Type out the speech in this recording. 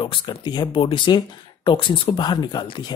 करती है, बॉडी से टॉक्सिन्स को बाहर निकालती है।